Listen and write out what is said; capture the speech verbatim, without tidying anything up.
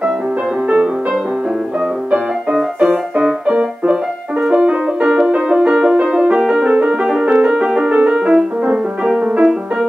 (no speech)